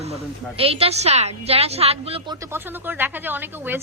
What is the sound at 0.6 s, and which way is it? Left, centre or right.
A woman's voice, centre.